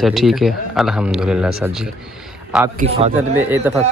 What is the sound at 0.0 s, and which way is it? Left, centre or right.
Speech, centre.